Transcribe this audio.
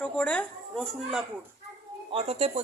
করে রসুল্লাপুর অটোতে।